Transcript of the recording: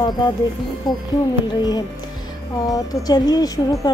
ज़्यादा देखने को क्यों मिल रही है। तो चलिए शुरू कर।